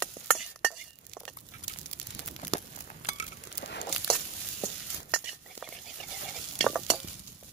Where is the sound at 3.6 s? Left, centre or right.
Left.